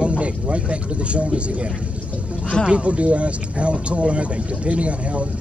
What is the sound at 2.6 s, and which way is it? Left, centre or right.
Speech, right.